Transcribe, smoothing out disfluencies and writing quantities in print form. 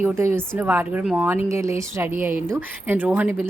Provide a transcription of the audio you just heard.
YouTube చూస్తుండే. వాడు కూడా మార్నింగే లేచి రెడీ అయ్యిండు. నేను రోహన్ని.